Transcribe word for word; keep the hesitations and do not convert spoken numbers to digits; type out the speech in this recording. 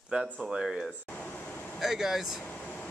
That's hilarious. Hey guys.